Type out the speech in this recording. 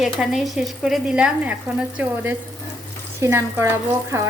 এখানেই শেষ করে দিলাম। এখন হচ্ছে ওদের স্নান করাবো, খাওয়ার।